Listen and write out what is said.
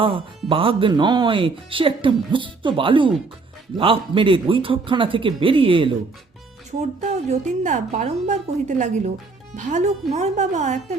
বাঘ নয়, সে একটা মস্ত বালুক। লাফ মেরে বৈঠকখানা থেকে বেরিয়ে এলো। ছোটদা ও যতীনদা বারংবার কহিতে লাগিল, ভালুক নয় বাবা, একটা